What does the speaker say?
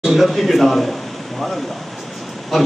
सुन्नत की किताब है। अब।